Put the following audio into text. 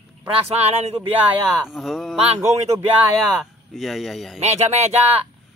Prasmanan itu biaya. Oh. Panggung itu biaya. Iya. Meja-meja.